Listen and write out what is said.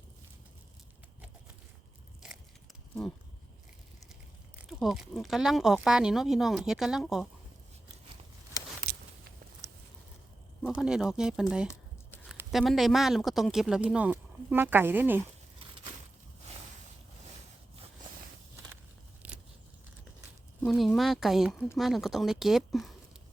ออกกำลังออกป่านี่เนาะพี่น้องเห็ดกำลังออก บ่ค่อยได้ดอกใหญ่ปานใด แต่มันได้มาแล้วมันก็ต้องเก็บแล้วพี่น้องมาไก่ได้นี่ มื้อนี้มาไก่มาแล้วก็ต้องได้เก็บ